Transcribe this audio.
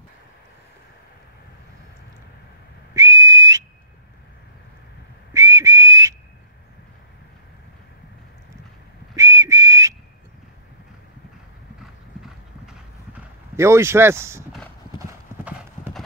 Jó is lesz!